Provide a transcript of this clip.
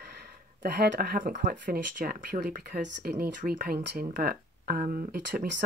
The head I haven't quite finished yet, purely because it needs repainting, but it took me so